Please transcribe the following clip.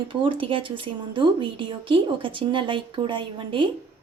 పూర్తిగా చూసే ముందు వీడియోకి ఒక చిన్న లైక్ కూడా ఇవ్వండి.